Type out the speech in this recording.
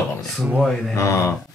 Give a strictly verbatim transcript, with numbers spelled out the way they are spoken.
からね。すごいね。うん。